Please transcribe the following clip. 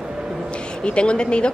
Y tengo entendido